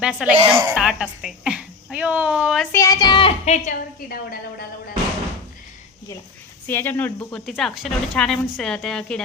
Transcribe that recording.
अभ्यासाला एकदम ताट असते. अयो, सियाच्या ह्याच्यावर किडा उडाला, उडाला, उडाला, गेला. सियाच्या नोटबुकवर तिचं अक्षर एवढं छान आहे म्हणून त्या किडा.